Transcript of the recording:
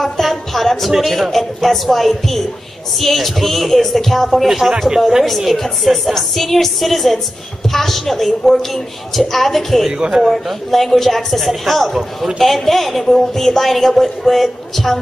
Baramsori and SYEP. CHP is the California Health Promoters. It consists of senior citizens passionately working to advocate for language access and health. And then we will be lining up with Chang.